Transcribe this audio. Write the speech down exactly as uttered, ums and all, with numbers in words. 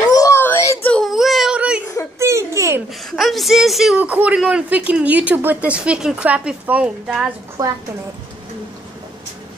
What in the world are you thinking? I'm seriously recording on freaking YouTube with this freaking crappy phone that has a crack in it.